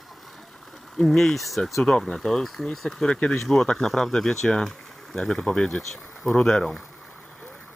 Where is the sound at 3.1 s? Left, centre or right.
Left.